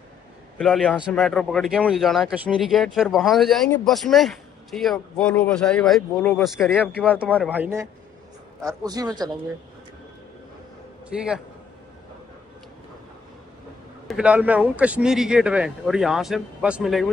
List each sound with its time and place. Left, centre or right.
0.6 s speech: centre
11.1 s speech: centre
14.0 s speech: centre